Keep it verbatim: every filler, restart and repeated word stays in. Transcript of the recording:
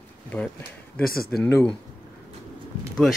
But this is the new bush.